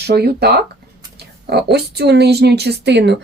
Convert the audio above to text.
Так? Ось цю нижню частину.